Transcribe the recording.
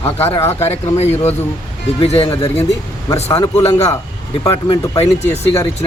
ఆ కార్యక్రమం ఈరోజు దిగ్విజయంగా జరిగింది. మరి సానుకూలంగా డిపార్ట్మెంట్ పైనుంచి ఎస్సీ గారు ఇచ్చిన.